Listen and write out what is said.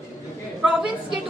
Province के।